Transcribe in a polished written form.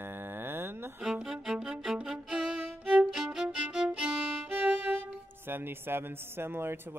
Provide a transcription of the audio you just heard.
77, similar to what